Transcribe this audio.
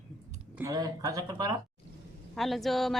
હવે ખા શક્કરપારા. હાલો જો.